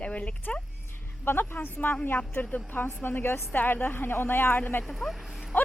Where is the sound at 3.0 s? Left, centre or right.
Left.